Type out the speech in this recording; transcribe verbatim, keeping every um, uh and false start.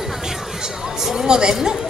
Sí, moderno.